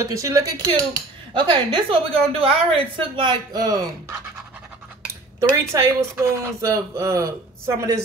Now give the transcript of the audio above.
She looking cute. Okay, this is what we're gonna do. I already took like 3 tablespoons of some of this.